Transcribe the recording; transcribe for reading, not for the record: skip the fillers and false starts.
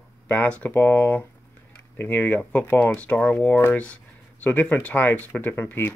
basketball. Then here you got football and Star Wars. So different types for different people.